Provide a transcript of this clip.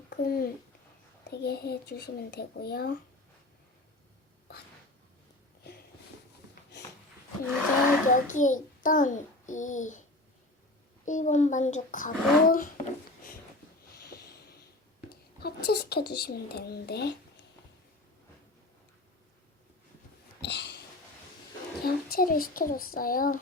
만큼 되게 해주시면 되고요. 이제 여기에 있던 이 1번 반죽하고 합체시켜 주시면 되는데, 이렇게 합체를 시켜줬어요.